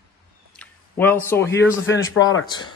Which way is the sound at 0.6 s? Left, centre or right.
Centre.